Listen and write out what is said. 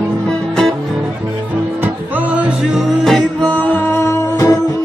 Požuri.